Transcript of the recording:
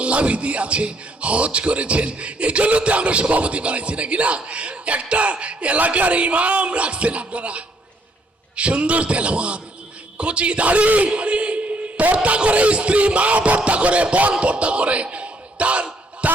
আল্লাহ ভীতি আছে, হজ করেছেন, এই জন্য তো আমরা সভাপতি বানাইছি নাকি না? একটা এলাকার ইমাম রাখছেন আপনারা, সুন্দর তেলাওয়াত, কচি দাড়ি, পর্দা করে স্ত্রী, মা পর্দা করে, বোন পর্দা করে, তার।